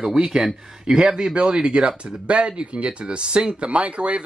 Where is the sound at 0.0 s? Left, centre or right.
Centre.